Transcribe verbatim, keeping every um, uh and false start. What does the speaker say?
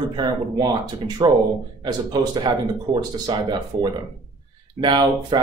Parent would want to control, as opposed to having the courts decide that for them. Now,